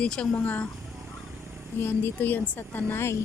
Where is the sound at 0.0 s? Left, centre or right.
Left.